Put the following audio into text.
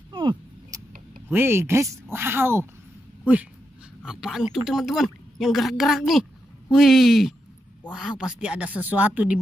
Wih guys, wow. Wih, apaan tuh teman-teman yang gerak-gerak nih? Wih, wow, pasti ada sesuatu di.